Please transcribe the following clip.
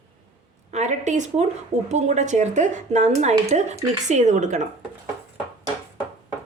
1/2 teaspoon ഉപ്പും കൂടെ ചേർത്ത് നന്നായിട്ട് മിക്സ് ചെയ്ത് കൊടുക്കണം.